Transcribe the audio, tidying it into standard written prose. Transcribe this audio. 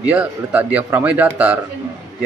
Dia letak diafragmanya datar.